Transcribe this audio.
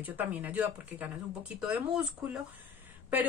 También ayuda porque ganas un poquito de músculo, pero